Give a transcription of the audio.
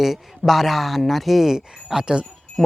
บาดาลนะที่อาจจะ